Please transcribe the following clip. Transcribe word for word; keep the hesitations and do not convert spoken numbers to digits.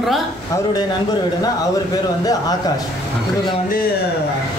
அவருடைய நண்பர் வீடுனா அவர் பேர் வந்து ஆகாஷ். இவரில் வந்து.